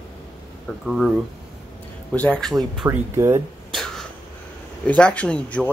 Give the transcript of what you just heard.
Or Garou, was actually pretty good. It was actually enjoyable.